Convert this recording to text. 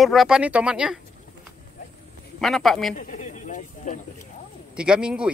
Berapa nih tomatnya? Mana Pak Min? 3 minggu.